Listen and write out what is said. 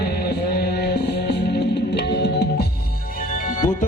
बोतल।